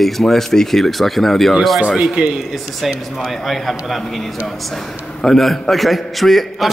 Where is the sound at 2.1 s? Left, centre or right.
Centre.